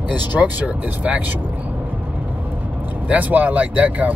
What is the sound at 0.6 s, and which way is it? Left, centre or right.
Speech, right.